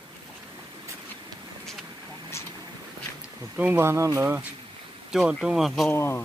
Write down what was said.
Roob vag no lawv coj roob vag hlau.